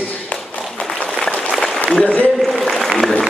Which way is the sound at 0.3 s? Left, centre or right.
Left.